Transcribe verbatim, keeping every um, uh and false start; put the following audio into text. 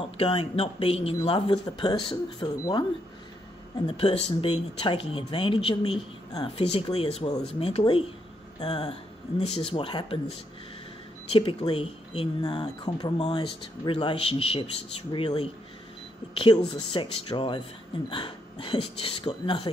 Not going, not being in love with the person, for one, and the person being taking advantage of me uh, physically as well as mentally. Uh, and this is what happens typically in uh, compromised relationships. It's really, it kills the sex drive, and it's just got nothing.